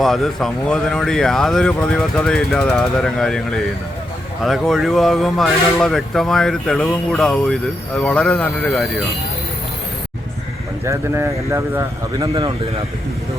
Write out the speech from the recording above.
അത് സമൂഹത്തിനോട് യാതൊരു പ്രതിബദ്ധതയില്ലാതെ ആ തരം കാര്യങ്ങൾ ചെയ്യുന്നത്. അതൊക്കെ ഒഴിവാകും. അതിനുള്ള വ്യക്തമായൊരു തെളിവും കൂടാവും ഇത്. അത് വളരെ നല്ലൊരു കാര്യമാണ്. പഞ്ചായത്തിന് എല്ലാവിധ അഭിനന്ദനമുണ്ട് ഇതിനകത്ത്. ഇത്.